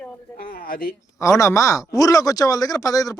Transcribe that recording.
అది. అవునమ్మా, ఊర్లోకి వచ్చే వాళ్ళ దగ్గర 15.